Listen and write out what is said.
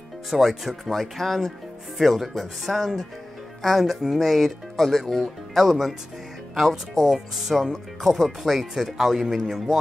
So I took my can, filled it with sand, and made a little element out of some copper-plated aluminium.